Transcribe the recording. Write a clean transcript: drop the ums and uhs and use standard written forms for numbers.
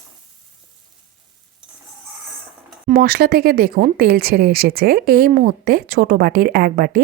মশলা থেকে দেখুন তেল ছেড়ে এসেছে। এই মুহূর্তে ছোট বাটির এক বাটি